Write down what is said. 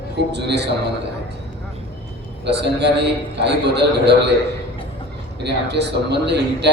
खूप जुने संबंध आहेत. प्रसंगाने काही बदल घडवले तरी आमचे संबंध इंटॅक्ट.